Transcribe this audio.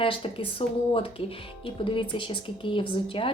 Теж такий солодкий. І подивіться ще, скільки є взуття.